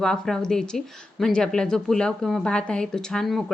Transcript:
वाफ राहू द्यायची, म्हणजे आपला जो पुलाव किंवा भात आहे तो छान मोकळा.